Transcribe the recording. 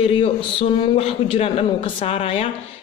Sun wax ku jiraan dhan wuu ka saarayaa.